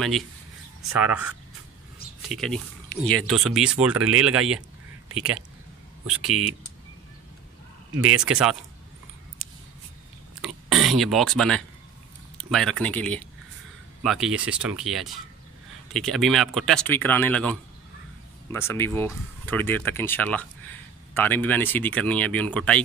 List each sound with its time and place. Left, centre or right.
0.9 s speech: centre
7.9 s speech: right
8.2 s speech: centre
10.4 s speech: centre